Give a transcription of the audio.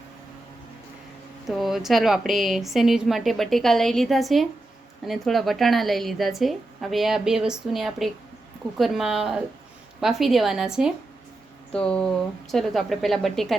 તો ચાલો, આપણે સેન્ડવિચ માટે બટેકા લઈ લીધા છે અને થોડા વટાણા લઈ લીધા છે. હવે આ બે વસ્તુને આપણે કુકરમાં બાફી દેવાના છે. તો ચલો, તો આપણે પહેલાં બટેકા.